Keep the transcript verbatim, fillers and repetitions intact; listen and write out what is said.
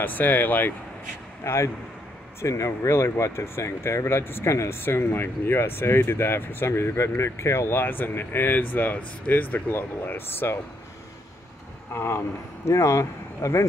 S A, like, I didn't know really what to think there, but I just kind of assumed like U S A did that for some reason. But Mikhail Lesin is the, is the globalist, so um, you know, eventually.